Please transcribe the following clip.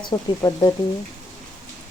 सोपी पद्धत आहे.